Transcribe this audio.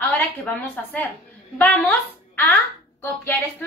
Ahora, ¿qué vamos a hacer? Vamos a copiar esto.